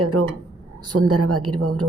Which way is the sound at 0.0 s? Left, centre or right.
Right.